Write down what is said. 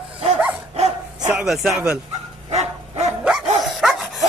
سعبل سعبل.